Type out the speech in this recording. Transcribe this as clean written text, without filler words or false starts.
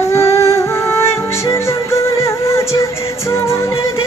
有谁能够了解做舞女的？